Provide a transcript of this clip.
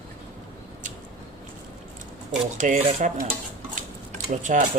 โอเคนะครับ รสชาติ